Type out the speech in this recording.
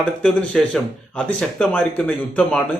നടത്തിയതിനു ശേഷം അതിശക്തമായിരിക്കുന്ന യുദ്ധമാണ്.